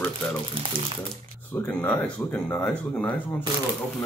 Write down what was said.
Rip that open too, okay? It's looking nice, looking nice, looking nice. I want you to open